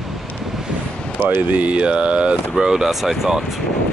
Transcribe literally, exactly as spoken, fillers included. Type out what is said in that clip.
By the, uh, the road as I thought.